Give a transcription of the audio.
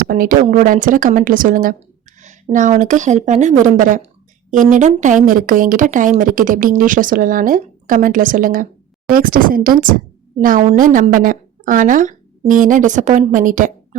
பண்ணிவிட்டு உங்களோட ஆன்சரை கமெண்ட்டில் சொல்லுங்கள். நான் உனக்கு ஹெல்ப் பண்ண விரும்புகிறேன். என்னிடம் டைம் இருக்குது. என்கிட்ட டைம் இருக்குது. இது எப்படி இங்கிலீஷில் சொல்லலான்னு கமெண்ட்டில் சொல்லுங்கள். நெக்ஸ்ட் சென்டென்ஸ், நான் உன்னை நம்பினேன், ஆனால் நீ என்ன டிசப்பாயிண்ட் பண்ணிட்ட.